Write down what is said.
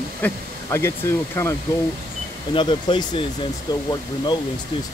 I get to kind of go in other places and still work remotely and still